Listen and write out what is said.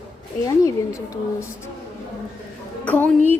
Ja nie wiem, co to jest. Konik.